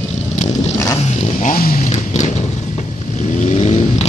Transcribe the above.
(no speech)